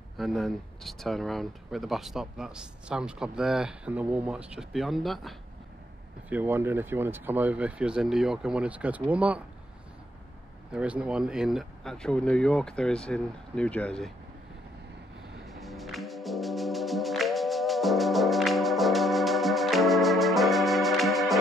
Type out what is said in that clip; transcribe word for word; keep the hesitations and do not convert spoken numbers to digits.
And then just turn around. We're at the bus stop. That's Sam's Club there, and the Walmart's just beyond that. If you're wondering if you wanted to come over, if you was in New York and wanted to go to Walmart, there isn't one in actual New York, there is in New Jersey.